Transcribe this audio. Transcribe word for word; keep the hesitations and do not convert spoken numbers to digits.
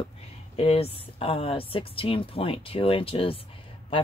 It is uh, sixteen point two inches by